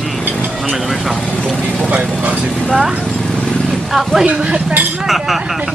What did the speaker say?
Nami, nami siya. Kung di ko kaya mo kasi. Ba? Ako ibata na.